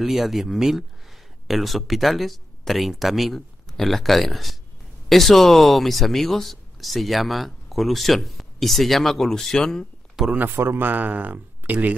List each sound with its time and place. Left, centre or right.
0.0 s speech: centre
10.2 s speech: centre
10.5 s speech: right